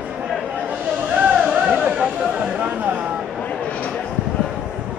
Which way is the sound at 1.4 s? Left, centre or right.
Centre.